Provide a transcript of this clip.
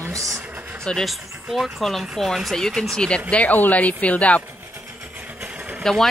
So there's 4 column forms that you can see that they're already filled up. The one